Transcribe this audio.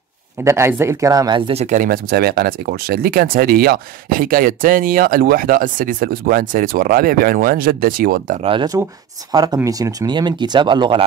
إذا أعزائي الكرام، أعزائي الكريمات، متابعي قناة إيكول الشاذلي، كانت هذه هي الحكاية الثانية، الوحدة السادسة، الأسبوع الثالث والرابع، بعنوان جدتي والدراجة، صفحة رقم 208 من كتاب اللغة.